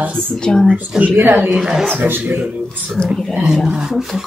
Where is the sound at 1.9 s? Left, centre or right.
Right.